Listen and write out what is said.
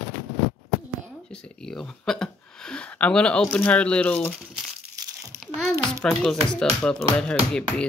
Yeah. She said, ew. I'm going to open her little Mama, sprinkles and stuff up and let her get busy.